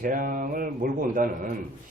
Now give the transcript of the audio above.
재앙을 몰고 온다는.